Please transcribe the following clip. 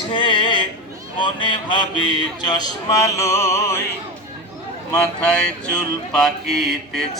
মনে ভাবি চশমা লই, মাথায় চুল পাকিতেছে।